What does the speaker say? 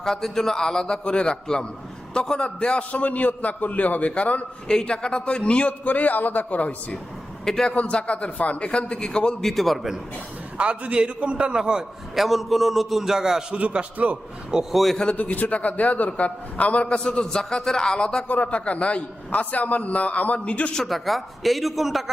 জাকাতের জন্য আলাদা করে রাখলাম, তখন আর দেওয়ার সময় নিয়ত না করলে হবে, কারণ এই টাকাটা তো নিয়ত করেই আলাদা করা হয়েছে, এটা এখন জাকাতের ফান্ড, এখান থেকে কেবল দিতে পারবেন। আর যদি এরকমটা না হয়, এমন কোনো নতুন জায়গা সুযোগ আসলো, ওহো এখানে তো কিছু টাকা দেওয়া দরকার, আমার কাছে তো জাকাতের আলাদা করা টাকা নাই, আছে আমার না আমার নিজস্ব টাকা, এইরকম টাকা।